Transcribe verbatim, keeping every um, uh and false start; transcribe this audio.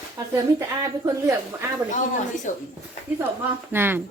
เอาเสือมีแต่อาเป็นคนเลือกอาบ่ได้กิน เอาห่อที่สุด ที่สองบ่ นั่น